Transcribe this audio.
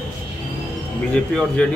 BJP और JDU.